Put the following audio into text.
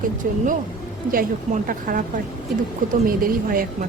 জন্য। যাই হোক, মনটা খারাপ হয়, এই দুঃখ তো মেয়েদেরই হয় একমাত্র।